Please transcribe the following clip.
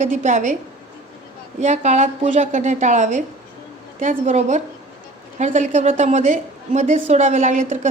कधी प्यावे, या काळात पूजा करणे टाळावे. त्याचबरोबर हरतालिका व्रतामध्ये मध्येच सोडावे लागले तर.